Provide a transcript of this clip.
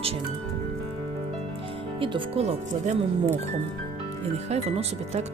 Чином. І довкола обкладемо мохом. І нехай воно собі так.